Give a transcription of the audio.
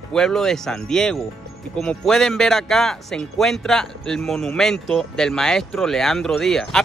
Pueblo de San Diego. Y como pueden ver acá se encuentra el monumento del maestro Leandro Díaz. A